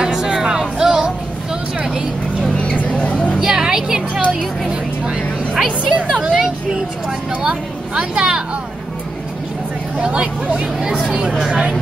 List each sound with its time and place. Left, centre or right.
0.0 s music: centre
2.5 s vehicle: left
3.3 s a woman's voice: centre
4.6 s vehicle: right
6.3 s vehicle: centre
7.4 s speech: right
9.9 s speech: right